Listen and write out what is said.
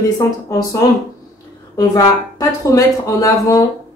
Adolescente ensemble. On va pas trop mettre en avant.